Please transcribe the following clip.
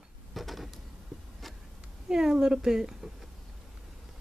Yeah, a little bit.